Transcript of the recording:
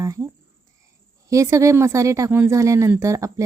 आहे. हे सगळे मसाले टाकून झाल्यानंतर आपल्या.